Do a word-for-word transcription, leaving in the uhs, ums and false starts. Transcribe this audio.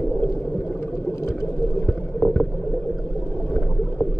(no speech)